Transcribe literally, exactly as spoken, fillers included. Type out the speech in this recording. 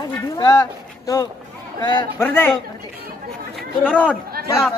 Satu, Berhenti. Turun. Siap.